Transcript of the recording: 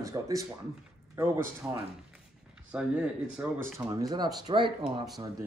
Got this one, Elvis Time. So yeah, it's Elvis time. Is it up straight or upside down?